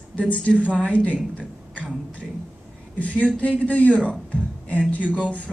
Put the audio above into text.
That's dividing the country. If you take the Europe and you go from